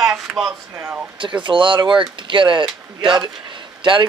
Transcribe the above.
Loves now. Took us a lot of work to get it. Yep. Daddy.